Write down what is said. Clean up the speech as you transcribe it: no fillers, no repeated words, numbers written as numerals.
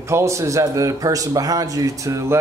Pulses at the person behind you to let